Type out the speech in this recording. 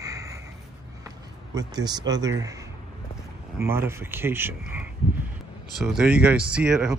With this other modification. So there you guys see it. I hope